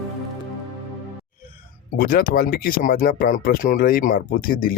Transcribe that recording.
ગુજરાત વાલ્મીકી સમાજના પ્રાણ પ્રશ્નોને લઈ માલપુરથી દિલ્હી.